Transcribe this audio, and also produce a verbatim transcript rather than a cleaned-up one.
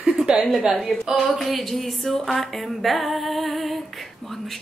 Time लगा रही है। Okay ji, so I am back. बहुत मुश्किल।